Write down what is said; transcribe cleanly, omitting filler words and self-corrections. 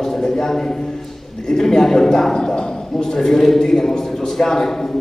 Mostre dei primi anni 80, mostre fiorentine, mostre toscane.